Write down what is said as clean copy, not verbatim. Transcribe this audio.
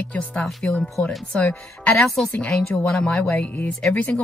Your staff feel important. So at Outsourcing Angel, one of my way is every single